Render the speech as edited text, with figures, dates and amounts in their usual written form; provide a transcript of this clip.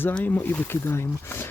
Зрізаємо і викидаємо.